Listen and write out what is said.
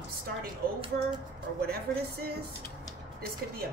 Starting over or whatever this is. This could be a